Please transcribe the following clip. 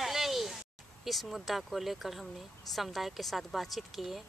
नहीं। इस मुद्दा को लेकर हमने समुदाय के साथ बातचीत की है।